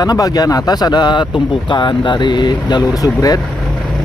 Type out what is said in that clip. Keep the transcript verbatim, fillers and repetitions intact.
Karena bagian atas ada tumpukan dari jalur subgrade.